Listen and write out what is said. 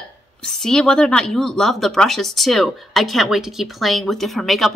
See whether or not you love the brushes too. I can't wait to keep playing with different makeup.